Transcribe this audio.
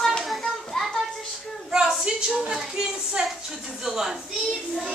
Pra, si quhet ky insekt që xixëllon?